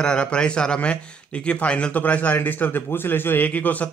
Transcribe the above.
आ रहा प्राइस आ रहा मैं देखिए फाइनल तो price R digital से पूछ ले एक ही को।